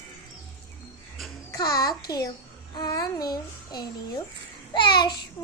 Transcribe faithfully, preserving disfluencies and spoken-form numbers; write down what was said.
കാക്കയും ആമയും എലിയും. വിഷമ.